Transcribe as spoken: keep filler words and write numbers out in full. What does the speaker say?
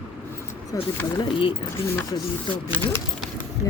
So அதுக்கு பதிலாக ஏ அப்படின்னு நம்ம பிரதியிட்டோம் அப்படின்னா.